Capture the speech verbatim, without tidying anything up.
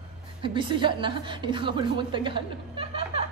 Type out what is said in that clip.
Nagbisaya na, hindi na ka mag-Tagalog.